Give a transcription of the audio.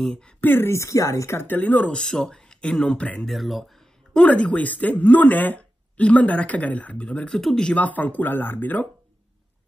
Per rischiare il cartellino rosso e non prenderlo. Una di queste non è il mandare a cagare l'arbitro, perché se tu dici vaffanculo all'arbitro,